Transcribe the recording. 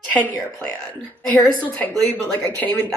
10-year plan. My hair is still tangly, but like I can't even,